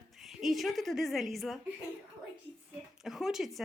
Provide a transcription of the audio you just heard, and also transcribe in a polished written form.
І чого ти туди залізла? Хочеться. Хочеться?